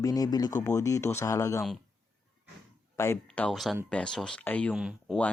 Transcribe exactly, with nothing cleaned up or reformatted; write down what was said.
Binibili ko po dito sa halagang five thousand pesos ay yung one.